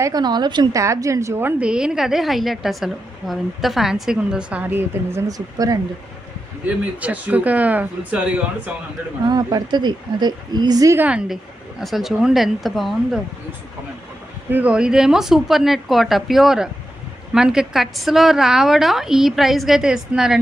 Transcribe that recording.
Icon all option tap చేయండి. చూడండి, దేనికి అదే హైలైట్ అసలు. వావ్, ఎంత ఫ్యాన్సీగా ఉందో సారీ అయితే, నిజంగా సూపర్ అండి. ఇదే మీకు చక్కగా. ఫుల్ సారీ కావాలంటే 700 మేడం. పడుతుంది అదే ఈజీగా అండి. అసలు చూడండి ఎంత బాగుందో. Super net Kota. ఇదిగో, ఇదేమో సూపర్ నెట్ కోట ప్యూర్. మనకి కట్స్లో రావడం ఈ ప్రైస్కి అయితే ఇస్తున్నారండి.